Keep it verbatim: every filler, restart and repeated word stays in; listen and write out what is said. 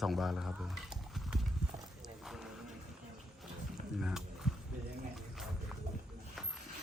สองบานแล้วครับผม นี่นะฮะ